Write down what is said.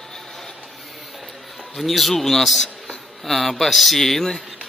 Внизу у нас бассейны.